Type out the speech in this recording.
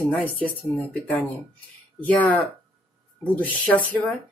На естественное питание. Я буду счастлива.